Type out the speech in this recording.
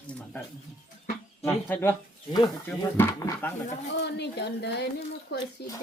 Thaij duab.